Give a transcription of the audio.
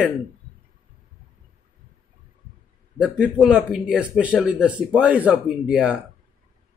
The people of India, especially the Sepoys of India,